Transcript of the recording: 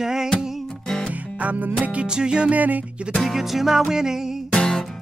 I'm the Mickey to your Minnie, you're the Tigger to my Winnie.